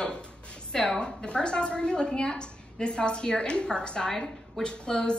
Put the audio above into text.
So the first house we're gonna be looking at, this house here in Parkside, which closed